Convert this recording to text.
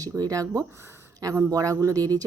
করে রাখবো। এখন বড়াগুলো দিয়ে দিচ্ছি।